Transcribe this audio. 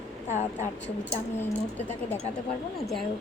তার ছবিটা আমি এই মুহূর্তে তাকে দেখাতে পারবো না, যাই হোক।